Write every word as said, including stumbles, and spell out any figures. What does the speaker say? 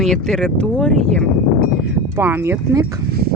Території пам'ятник.